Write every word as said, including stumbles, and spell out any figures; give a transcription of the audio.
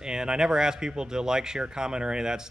And I never ask people to like, share, comment, or any of that